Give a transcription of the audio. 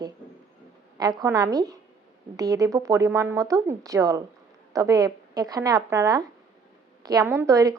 এখন আমি দিয়ে দেব পরিমাণ মতো জল। তবে এখানে আপনারা কেমন তৈরি।